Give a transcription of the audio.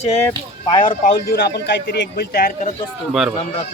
पायावर पाऊल देऊन आपण काहीतरी एक बैल तयार करत असतो. बरोबर. नम्रात.